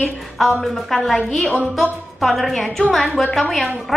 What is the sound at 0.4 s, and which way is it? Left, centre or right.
Speech, centre.